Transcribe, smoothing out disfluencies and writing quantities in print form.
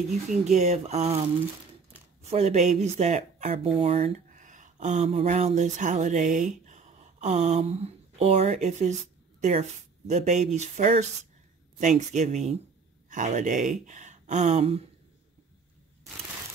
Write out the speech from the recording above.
You can give for the babies that are born around this holiday, or if it's the baby's first Thanksgiving holiday.